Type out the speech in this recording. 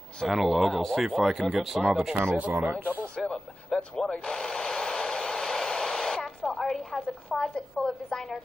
Analog. I'll see if I can get some other channels on it. That's 1-8. Maxwell already has a closet full of designer.